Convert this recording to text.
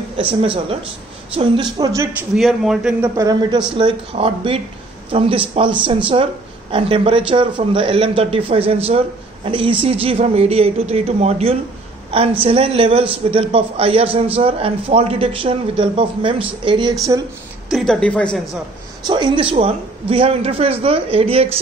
SMS alerts. So in this project we are monitoring the parameters like heartbeat from this pulse sensor and temperature from the LM35 sensor and ECG from AD8232 module and saline levels with help of IR sensor and fault detection with help of MEMS ADXL 335 sensor. So in this one we have interfaced the ADXL